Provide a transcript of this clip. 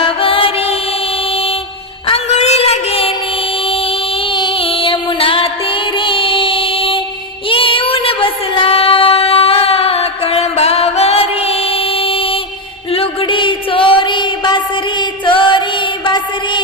वरी आंघोळीला गेली यमुना तीरी, येऊन बसला कळंबावरी. लुगडी चोरी, बासरी चोरी, बासरी.